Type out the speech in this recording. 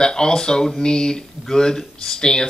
That also need good stance.